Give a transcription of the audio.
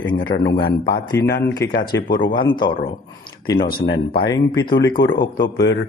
Ing renungan padinan GKJ Purwantara dina Senin Paing 27 Oktober.